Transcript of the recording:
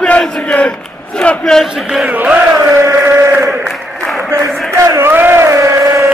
Champions again! Champions again! Champions again!